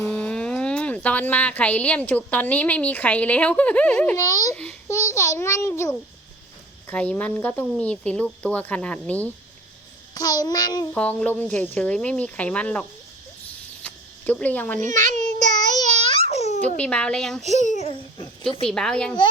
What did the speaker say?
ตอนมาไข่เลี่ยมฉุบตอนนี้ไม่มีไข่แล้ว เห็นไหมมีไขมันอยู่ ไขมันก็ต้องมีสิลูกตัวขนาดนี้ ไขมัน พองลมเฉยๆ ไม่มีไขมันหรอก จุ๊บหรือยังวันนี้ มันเดือแล้ว จุ๊บปีบาวแล้วยัง จุ๊บปีบาวยัง